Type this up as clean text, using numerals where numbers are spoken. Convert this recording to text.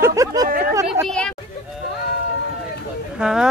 BBM.